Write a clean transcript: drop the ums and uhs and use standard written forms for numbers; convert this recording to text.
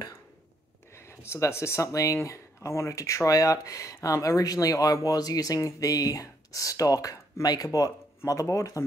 So that's just something I wanted to try out. Originally I was using the stock MakerBot motherboard, the